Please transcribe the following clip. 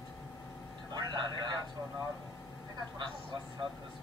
Oh la la. Tornado. Was? Was hat es